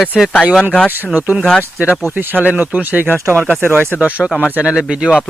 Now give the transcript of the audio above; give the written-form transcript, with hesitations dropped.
রয়েছে তাইওয়ান ঘাস, নতুন ঘাস, যেটা 25 সালের নতুন, সেই ঘাসটা আমার কাছে রয়েছে। দর্শক, আমার চ্যানেলে ভিডিও।